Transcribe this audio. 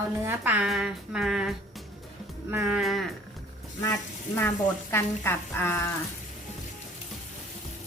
เนื้อปลา มาบดกันกับ